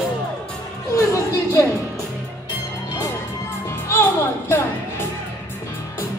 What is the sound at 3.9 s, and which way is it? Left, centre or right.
Music, left.